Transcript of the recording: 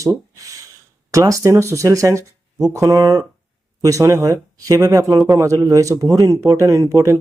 Class 10ৰ social science বুকখনৰ কুৱেশ্যনে হয়, সেইবাবে আপোনালোকৰ মাজলৈ লৈ আহিছোঁ বহুত ইম্পৰ্টেণ্ট।